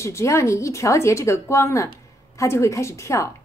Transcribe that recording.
是只要你一调节这个光呢，它就会开始跳。